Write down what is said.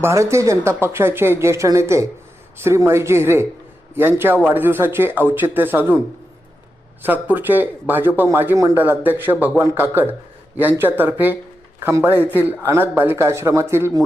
भारतीय जनता पक्षाचे ज्येष्ठ नेते श्री महेशजी हिरे यांच्या वाढदिवसाचे औचित्य साधून सातपूरचे भाजप माजी मंडल अध्यक्ष भगवान काकड यांच्यातर्फे खंबाळे येथील अनाथ बालिका आश्रमातील.